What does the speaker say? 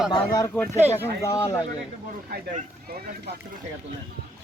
বাজার করতে এখন যাওয়া লাগে। বড় খাই দেয় তোর কাছে 500 টাকা তো না।